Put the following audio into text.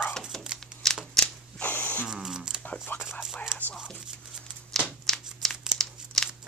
I fucking laughed my ass off.